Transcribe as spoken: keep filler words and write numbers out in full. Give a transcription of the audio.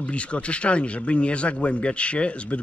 Blisko oczyszczalni, żeby nie zagłębiać się zbyt.